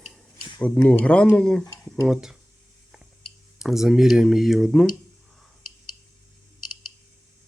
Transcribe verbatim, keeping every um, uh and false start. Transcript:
Одну гранулу. От. Заміряємо її одну.